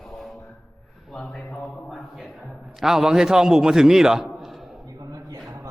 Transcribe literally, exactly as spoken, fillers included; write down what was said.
วังไทรทองก็มาเขียนนะครับ อ้าววังไทรทองบุกมาถึงนี่เหรอ มีคนมาเขียนนะครับ.